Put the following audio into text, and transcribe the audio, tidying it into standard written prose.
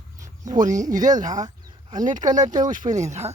పోనీ ఇదేంద్రా అన్నిటికన్నా అట్నే ఊసిపోయినాయిరా.